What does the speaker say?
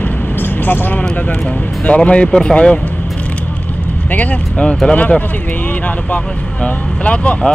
Yung papa ko naman ang gagamit. Para may pwersa kayo. Thank you, sir. Salamat, sir. Kasi may inaano pa ako. Salamat po.